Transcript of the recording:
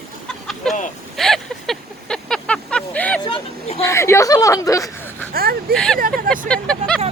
Yakalandık. Abi 1 kilo kadar şu elmadan.